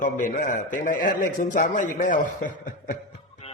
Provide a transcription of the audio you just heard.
คอมเมนต์ว่าเป็นไงแอดเลข03มาอีกแล้ว